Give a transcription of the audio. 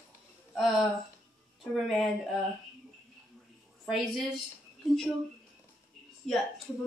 Turboman, phrases control. Yeah, Turbo.